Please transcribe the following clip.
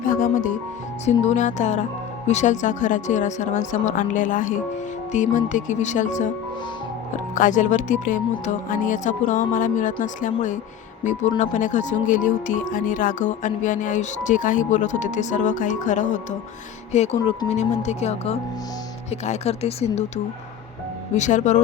भागामध्ये सिंधूने आता विशालचा खरा चेहरा सर्वांसमोर आणलेला आहे. ती म्हणते की विशालचं काजलवरती प्रेम होतं आणि याचा पुरावा मला मिळत नसल्यामुळे मी पूर्णपणे खचून गेली होती आणि राघव, अन्वी आणि आयुष जे काही बोलत होते ते सर्व काही खरं होतं. हे ऐकून रुक्मिणी म्हणते की अगं, हे काय करते सिंधू तू? विशालबरोबर.